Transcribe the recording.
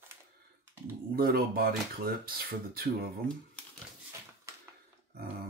Little body clips for the two of them.